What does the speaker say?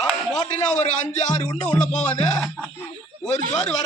போட்டினா ஒரு 5-6 உண்டை உள்ள போவாது. ஒரு சோறு வர.